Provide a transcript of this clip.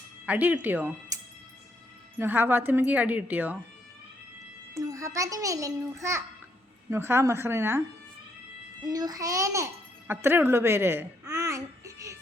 അടി കിട്ടിയോ? നുഹ ഫാത്തിമയ്ക്ക് അടി കിട്ടിയോ? നുഹ ഫാത്തിമയല്ലേ, നുഹ. നുഹ മെഹ്റിന. നുഹേനെ. അത്രേ ഉള്ളൂ പേര്? ആ.